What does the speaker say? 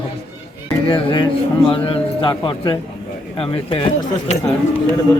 যে সমাজের যা করছে আমি।